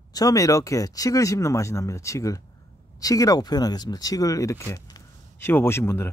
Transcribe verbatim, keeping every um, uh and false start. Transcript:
처음에 이렇게 칡을 씹는 맛이 납니다. 칡을. 칡이라고 표현하겠습니다. 칡을 이렇게 씹어보신 분들은.